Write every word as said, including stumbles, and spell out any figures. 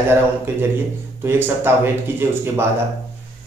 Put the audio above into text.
जा रहा है उनके जरिए। तो एक सप्ताह वेट कीजिए, उसके बाद आप।